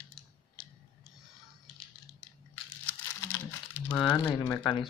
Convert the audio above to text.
Gimana ini mekanisme?